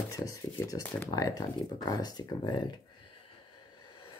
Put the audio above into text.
Wie geht es denn weiter, liebe geistige Welt?